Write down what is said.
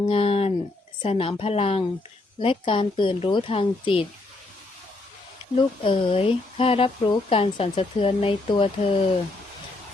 งาน สนามพลัง และการตื่นรู้ทางจิต ลูกเอ๋ย ข้ารับรู้การสั่นสะเทือนในตัวเธอ